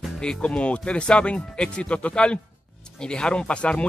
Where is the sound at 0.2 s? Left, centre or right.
Centre.